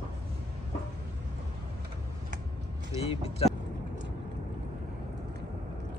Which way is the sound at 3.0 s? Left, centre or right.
Left.